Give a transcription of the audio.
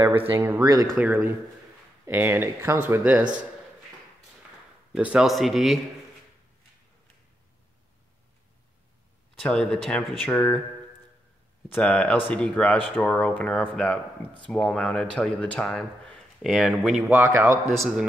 Everything really clearly. And it comes with this LCD, tell you the temperature. It's a LCD garage door opener that it's wall mounted, tell you the time. And when you walk out, this is a